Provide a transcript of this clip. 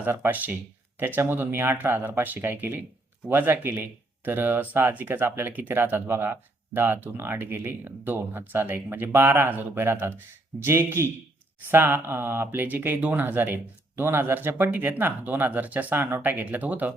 500, त्याच्यामधून मी 18,500 काय केले, वजा केले. तर साहजिकच आपल्याला किती राहतात बघा, 10तून 8 गेले 2, हातचा एक, म्हणजे 12,000 रुपये राहतात. जे की आपले जे काही 2,000 आहेत, 2,000च्या पट्टीत आहेत ना, 2,000च्या 6 नोटा घेतल्या तर होतं.